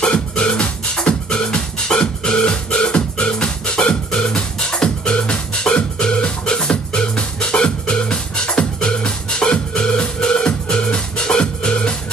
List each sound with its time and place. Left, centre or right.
0.0 s music: left